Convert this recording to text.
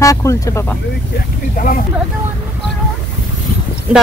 হ্যাঁ খুলছে বাবা।